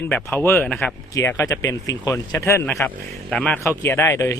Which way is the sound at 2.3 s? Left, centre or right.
Left.